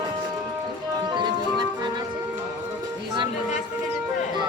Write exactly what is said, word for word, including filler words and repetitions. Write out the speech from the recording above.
ভিতরে ভীমার থান আছে, ভীমার মন্দির। হ্যাঁ।